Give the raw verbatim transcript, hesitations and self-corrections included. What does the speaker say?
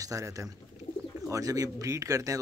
रहता है। और जब ये ब्रीड करते हैं।